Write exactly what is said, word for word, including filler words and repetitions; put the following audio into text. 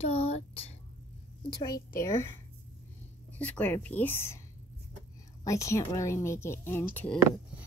dot. It's right there. It's a square piece. I can't really make it into.